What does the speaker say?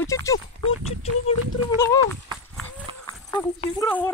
அச்சச்சோ, அச்சச்சோ, விழுந்துருவிடா. எங்கடா?